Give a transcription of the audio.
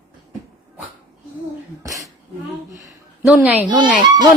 นู่นไงนู่นไงนู่น.